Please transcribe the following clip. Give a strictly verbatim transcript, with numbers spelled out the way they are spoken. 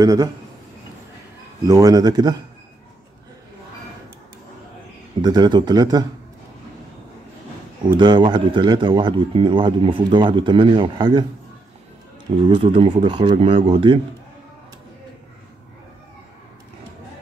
هنا ده اللي هو هنا ده كده، ده تلاتة وتلاتة، وده واحد وتلاتة أو واحد واتنين، واحد المفروض ده واحد وتمانية أو حاجة. ال resistor ده المفروض يخرج معايا جهدين.